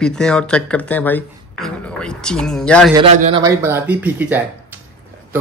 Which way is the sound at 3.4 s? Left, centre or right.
Centre.